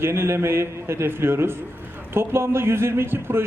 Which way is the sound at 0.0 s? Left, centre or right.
Right.